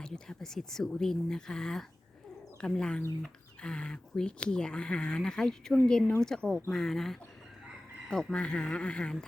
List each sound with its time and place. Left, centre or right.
0.0 s speech: centre